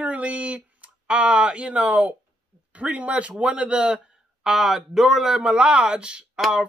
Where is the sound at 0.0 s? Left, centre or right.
Right.